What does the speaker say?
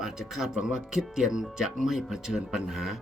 อาจจะคาดหวังว่าคริสเตียนจะไม่เผชิญปัญหา